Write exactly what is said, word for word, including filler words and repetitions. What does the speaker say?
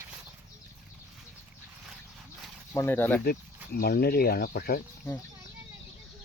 മണ്ണിര അല്ലേ? ഇത് മണ്ണിരയാണ്, പക്ഷേ. ഉം.